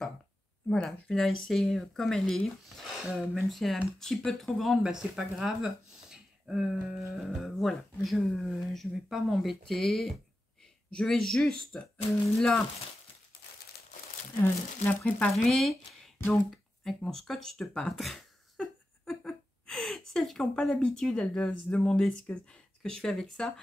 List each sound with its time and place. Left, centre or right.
0.8 s speech: centre
7.4 s speech: centre
11.7 s speech: centre
14.3 s speech: left
15.4 s a sound: centre
19.6 s speech: centre